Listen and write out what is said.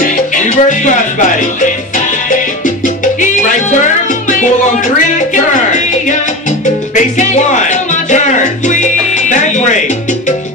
Reverse crossbody. Right turn, pull on three, turn. Basic one, turn. Back break.